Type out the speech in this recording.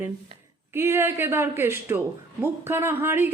কি হে কেদারকেষ্ট, মুখখানা হাঁড়ি।